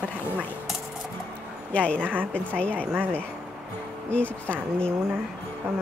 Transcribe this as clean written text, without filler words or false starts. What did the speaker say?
กระถางใหม่ ใหญ่นะคะ เป็นไซส์ใหญ่มากเลย 23 นิ้วนะประมาณ